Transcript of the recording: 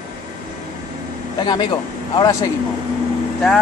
Venga, amigos, ahora seguimos. Chao.